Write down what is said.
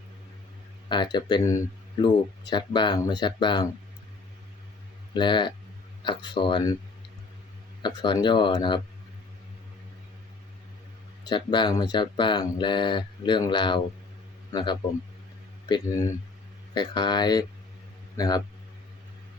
อาจจะเป็นรูปชัดบ้างไม่ชัดบ้าง และอักษรย่อนะครับ ชัดบ้างไม่ชัดบ้างและเรื่องราวนะครับผม เป็นคล้ายๆนะครับ